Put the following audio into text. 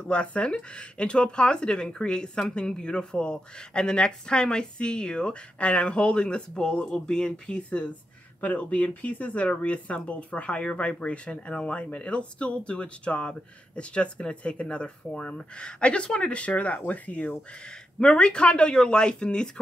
lesson into a positive and create something beautiful. And the next time I see you and I'm holding this bowl, it will be in pieces, but it will be in pieces that are reassembled for higher vibration and alignment. It'll still do its job. It's just going to take another form. I just wanted to share that with you. Marie Kondo your life in these